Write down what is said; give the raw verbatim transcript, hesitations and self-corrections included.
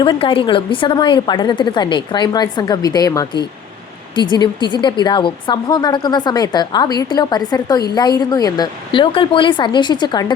മുഴുവൻ കാര്യങ്ങളും വിശദമായൊരു പഠനത്തിന് തന്നെ ക്രൈംബ്രാഞ്ച് സംഘം വിധേയമാക്കി. ടിജിനും ടിജിന്റെ പിതാവും സംഭവം നടക്കുന്ന സമയത്ത് ആ വീട്ടിലോ പരിസരത്തോ ഇല്ലായിരുന്നു എന്ന് ലോക്കൽ പോലീസ് അന്വേഷിച്ച് കണ്ടെത്തി.